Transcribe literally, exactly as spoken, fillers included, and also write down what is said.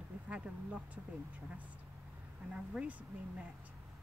We've had a lot of interest, and I've recently met.